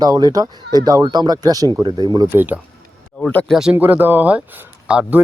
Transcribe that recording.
ডাউল এটা, এই ডাউলটা আমরা ক্র্যাশিং করে দেই মূলত। এটা ডাউলটা ক্র্যাশিং করে দেওয়া হয়। আর 2।